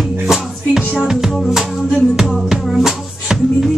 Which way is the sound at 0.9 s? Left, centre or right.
Centre.